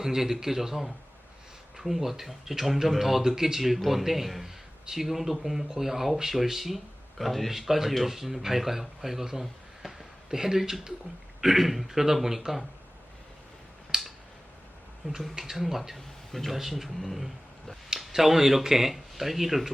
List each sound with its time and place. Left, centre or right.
0.0 s speech: centre
13.9 s a sound: centre
15.0 s speech: centre
16.0 s speech: centre
17.8 s speech: centre